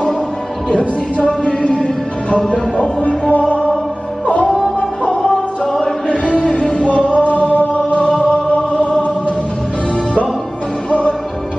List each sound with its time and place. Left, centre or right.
0.7 s music: left
4.7 s music: left
5.7 s choir: centre
6.6 s music: left
7.1 s music: left